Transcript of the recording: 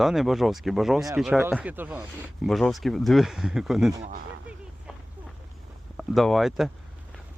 Да, не Бажовський. Бажовський чай. Бажовський теж. Бажовський, диви, як вони. Давайте.